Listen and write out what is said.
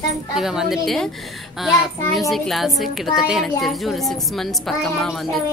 இவன் வந்துட்டு music class கிட்டத்தட்ட எனக்கு தெரிஞ்சு ஒரு 6 மந்த்ஸ் பக்கமாக வந்துட்டு.